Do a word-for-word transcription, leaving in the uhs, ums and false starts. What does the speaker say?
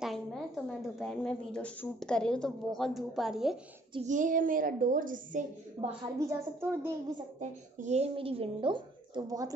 Time है तो मैं दोपहर में वीडियो शूट कर रही हूँ, तो बहुत धूप आ रही है। तो ये है मेरा डोर जिससे बाहर भी जा सकते हो और देख भी सकते हैं। ये है मेरी विंडो, तो बहुत।